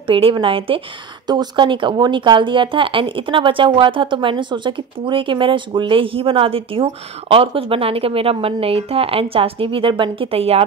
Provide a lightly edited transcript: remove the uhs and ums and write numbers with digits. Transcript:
पेड़े बनाए थे तो उसका वो निकाल दिया था। एंड इतना बचा हुआ था तो मैंने सोचा कि पूरे के मैं रसगुल्ले ही बना देती हूँ और कुछ बनाने का मेरा मन नहीं था। एंड चाशनी भी इधर बन के तैयार।